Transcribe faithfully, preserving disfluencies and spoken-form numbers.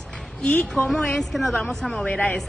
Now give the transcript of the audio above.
Y cómo es que nos vamos a mover a esta.